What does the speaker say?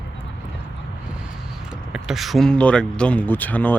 একটা সুন্দর একদম গুছানো।